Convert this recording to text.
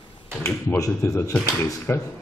Môžete začať tlieskať.